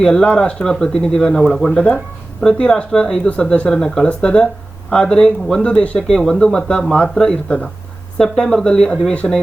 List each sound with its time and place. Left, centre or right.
0.0 s speech: centre
1.7 s speech: centre
6.1 s speech: centre